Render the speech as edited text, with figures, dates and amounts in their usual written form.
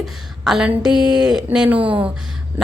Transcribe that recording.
అలాంటి నేను.